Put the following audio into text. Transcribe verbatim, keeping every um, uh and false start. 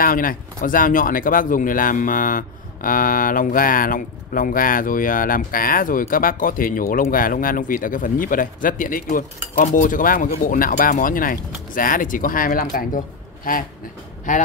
Dao như này, con dao nhọn này các bác dùng để làm à, à, lòng gà, lòng lòng gà rồi à, làm cá, rồi các bác có thể nhổ lông gà, lông ngan, lông vịt ở cái phần nhíp ở đây, rất tiện ích luôn. Combo cho các bác một cái bộ nạo ba món như này, giá thì chỉ có hai mươi lăm cành thôi. Hai này, hai mươi lăm.